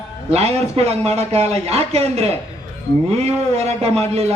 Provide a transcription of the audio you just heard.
ಲಾಯರ್ಸ್ಗಳು ಹಂಗ್ ಮಾಡಕ್ಕಾಗಲ್ಲ. ಯಾಕೆ ಅಂದ್ರೆ ನೀವು ಹೋರಾಟ ಮಾಡ್ಲಿಲ್ಲ.